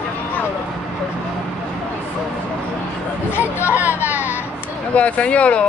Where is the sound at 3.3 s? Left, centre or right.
Left.